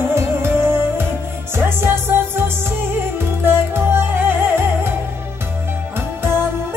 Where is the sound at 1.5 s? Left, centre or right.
Right.